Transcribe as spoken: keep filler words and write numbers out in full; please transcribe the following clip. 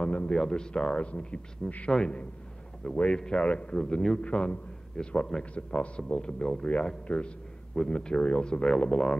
And the other stars and keeps them shining. The wave character of the neutron is what makes it possible to build reactors with materials available on.